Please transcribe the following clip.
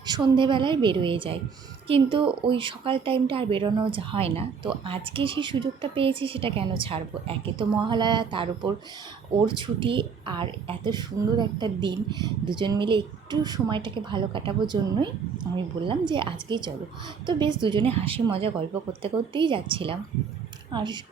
সন্ধেবেলায় বেরোয়ে যাই, কিন্তু ওই সকাল টাইমটা আর বেরোনো হয় না। তো আজকে সেই সুযোগটা পেয়েছি, সেটা কেন ছাড়বো? একে তো মহালয়া, তার উপর ওর ছুটি, আর এত সুন্দর একটা দিন, দুজন মিলে একটু সময়টাকে ভালো কাটাবোর জন্যই আমি বললাম যে আজকেই চলো। তো বেশ দুজনে হাসি মজা গল্প করতে করতেই যাচ্ছিলাম। আর।